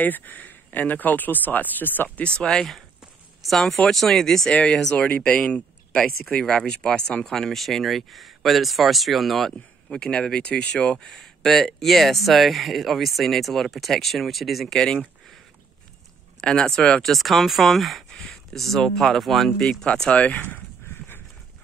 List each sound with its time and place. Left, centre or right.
0.0 s speech: left
2.2 s speech: centre
3.4 s speech: centre
4.9 s speech: left
7.2 s speech: centre
9.8 s speech: centre
11.1 s speech: centre
16.3 s speech: centre
17.1 s speech: centre
19.6 s speech: centre
20.1 s speech: left